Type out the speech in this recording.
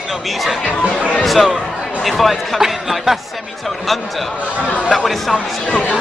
No music. So if I'd come in like a semitone under, that would have sounded